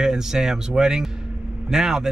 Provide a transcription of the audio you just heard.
And Sam's wedding. Now, the